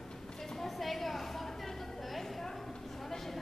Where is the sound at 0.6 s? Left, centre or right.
Centre.